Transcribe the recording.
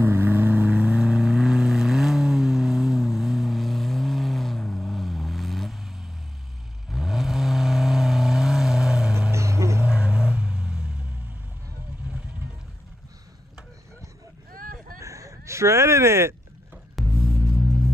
Shredding it.